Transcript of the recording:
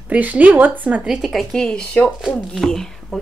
Пришли, вот смотрите, какие еще угги.